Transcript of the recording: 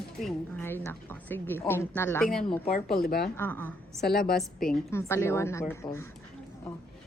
Pink. Ay, nako. Sige, Oh, pink na lang. Tingnan mo, purple, di ba? Oo. Sa labas, pink. Sa loob, Paliwanag. purple. Oh.